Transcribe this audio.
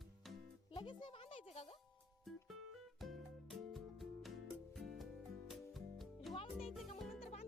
लगेच नाही बांधायचं का ग? म्हणजे वाळून द्यायचं का मग नंतर?